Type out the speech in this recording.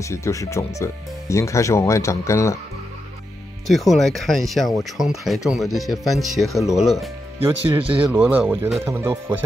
西就是种子，已经开始往外长根了。最后来看一下我窗台种的这些番茄和罗勒，尤其是这些罗勒，我觉得它们都活下。